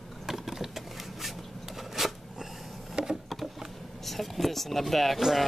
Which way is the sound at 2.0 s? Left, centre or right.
Centre.